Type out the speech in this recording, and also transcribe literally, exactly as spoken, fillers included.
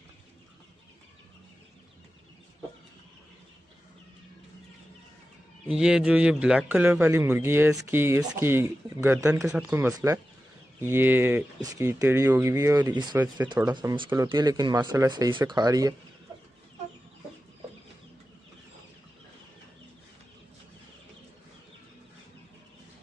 ये जो ये ब्लैक कलर वाली मुर्गी है, इसकी इसकी गर्दन के साथ कोई मसला है, ये इसकी टेढ़ी होगी भी है और इस वजह से थोड़ा सा मुश्किल होती है, लेकिन माशाल्लाह सही से खा रही है।